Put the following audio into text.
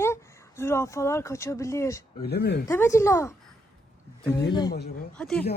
Zürafalar kaçabilir. Öyle mi? Değil mi Dila? Deneyelim mi acaba? Hadi.